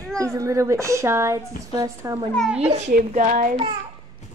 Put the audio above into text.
He's a little bit shy. It's his first time on YouTube, guys.